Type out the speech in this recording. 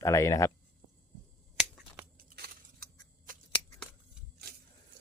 อะไรนะครับ